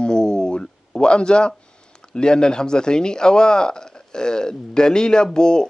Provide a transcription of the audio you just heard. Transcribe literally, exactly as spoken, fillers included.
وأمزا لأن الهمزتين أو دليل بو.